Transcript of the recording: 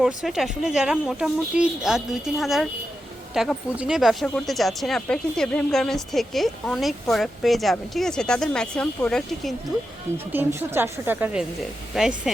Corset আসলে যারা মোটামুটি 2-3 হাজার টাকা পুঁজি নিয়ে ব্যবসা করতে চাচ্ছেন, আপনারা কিন্তু ইব্রাহিম গার্মেন্টস থেকে অনেক প্রোডাক্ট পেয়ে যাবেন, ঠিক আছে? তাদের ম্যাক্সিমাম প্রোডাক্টই কিন্তু 300-400 টাকার রেঞ্জের, প্রাইস।